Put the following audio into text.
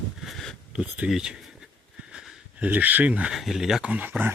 Тут стоїть лішина, или як воно правильно.